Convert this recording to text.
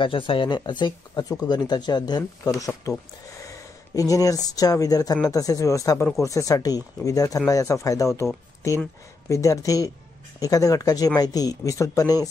सहाय्याने अचूक गणिताचे अध्ययन करू शकतो. इंजिनियर्सच्या विद्यार्थ्यांना तसेच व्यवस्थापन कोर्सेससाठी विद्यार्थ्यांना याचा फायदा होतो. 3. विद्यार्थी एखाद्या घटकाची माहिती विस्तृतपणे.